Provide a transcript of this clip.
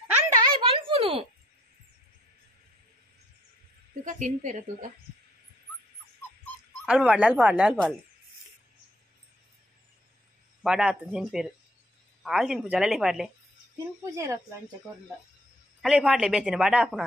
ಅಂದ ಆಯ್ ಪನ್ಪುನು ತೂಕ ತಿನ್ಪೇರ ತೂಕ. ಅಲ್ಪ ಪಾಡ್ಲೆ ಅಲ್ಪ ಪಾಡ್ಲೆ ಅಲ್ಪ ಪಾಡ್ಲೆ ಬಡ ಆತು ತಿನ್ಪೇರು ಆಲ್ ತಿನ್ಪು ಜಲಲೆ ಪಾಡ್ಲೆ. ತಿನ್ಪುಜೇರಪ್ಪ ಅಂಚ ಕೊರ್ಂಡ. ಅಲ್ಲೇ ಪಾಡ್ಲೆ ಬೇತಿನ ಬಡ ಆಪುನ.